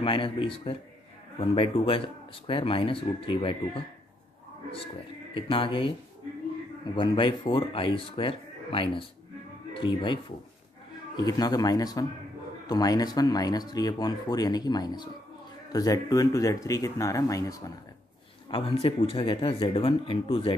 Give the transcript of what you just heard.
Minus b square, 1/2 का square minus √3/2 का square, कितना आ गया ये 1/4 I square minus 3/4, ये कितना हो गया -1, तो -1 minus 3/4 यानी कि -1। तो Z2 into Z3 कितना आ रहा है, -1 आ रहा है। अब हमसे पूछा गया था Z1 into Z।